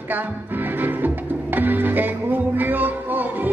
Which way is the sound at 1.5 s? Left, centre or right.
Right.